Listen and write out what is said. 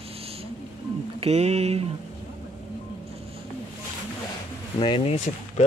Oke. Nah, ini seatbelt.